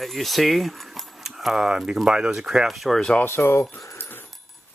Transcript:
That you see. You can buy those at craft stores also.